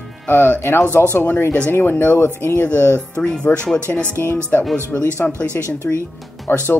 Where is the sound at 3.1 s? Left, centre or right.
Centre.